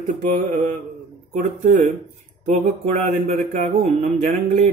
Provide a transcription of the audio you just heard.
கொடுத்து போகக்கூடாது என்பதற்காகவும் நம் ஜனங்களே.